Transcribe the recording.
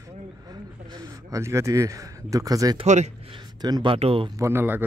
अलिकति दुःख चाहिँ थोरै, त्यो पनि बाटो बन्न लागेको।